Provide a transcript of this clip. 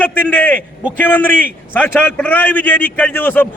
കേരളത്തിന്റെ മുഖ്യമന്ത്രി സാക്ഷാൽ പിണറായി വിജയൻ കഴിഞ്ഞ ദിവസം.